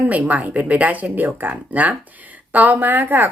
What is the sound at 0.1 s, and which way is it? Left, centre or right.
A woman's voice, right.